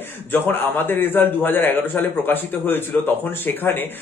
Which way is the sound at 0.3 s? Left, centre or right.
Left.